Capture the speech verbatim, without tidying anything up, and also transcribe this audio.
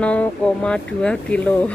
nol koma dua kilo.